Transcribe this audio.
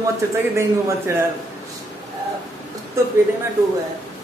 मच्छर छ कि डेङ्गु मच्छर यार, कस्तो पेटैमा टोको यार।